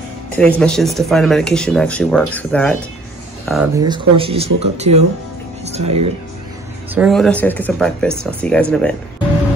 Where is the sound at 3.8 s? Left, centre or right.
Centre.